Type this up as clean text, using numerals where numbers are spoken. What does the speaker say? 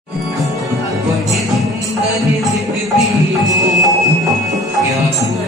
बड़ी सुंदर दिखती हो क्या।